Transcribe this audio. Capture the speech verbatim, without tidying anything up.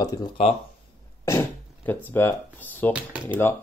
غادي تلقى كتباع في السوق إلى.